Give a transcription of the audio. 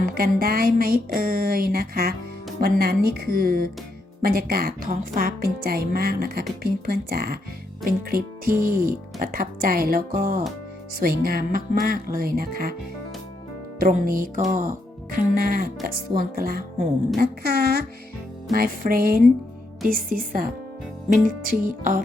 กันได้ไหมเอ่ยนะคะ วันนั้นนี่คือบรรยากาศท้องฟ้าเป็นใจมากนะคะพี่ๆเพื่อนจ๋าเป็นคลิปที่ประทับใจแล้วก็สวยงามมากๆเลยนะคะ ตรงนี้ก็ข้างหน้ากระทรวงกลาโหมนะคะ My friend, this is a Ministry of